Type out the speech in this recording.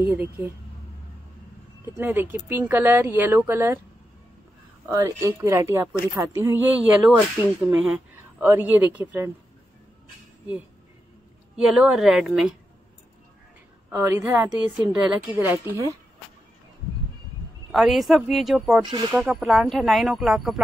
ये देखिए कितने, देखिए pink colour, yellow colour, और एक वैरायटी आपको दिखाती हूँ, ये येलो और पिंक में है। और ये देखिए फ्रेंड, ये येलो और रेड में। और इधर आते ये सिंड्रेला की वैरायटी है। और ये सब ये जो पोर्टुलाका का प्लांट है, 9 o'clock का।